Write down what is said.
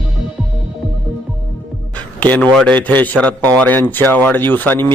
केनवड येथे शरद पवार यांच्या वाढदिवसानिमित्त.